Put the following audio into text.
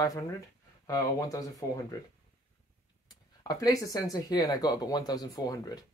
500 or 1400. I placed the sensor here and I got about 1400.